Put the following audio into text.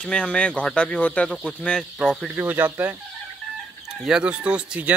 में हमें घाटा भी होता है तो कुछ में प्रॉफिट भी हो जाता है। यह दोस्तों सीजन।